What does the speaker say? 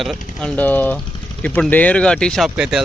And ఇప్పుడు నేరుగా tea షాప్కి అయితే.